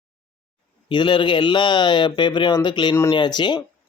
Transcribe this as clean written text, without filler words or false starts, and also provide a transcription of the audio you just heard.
இதில் இருக்க எல்லா பேப்பரையும் வந்து க்ளீன் பண்ணியாச்சு.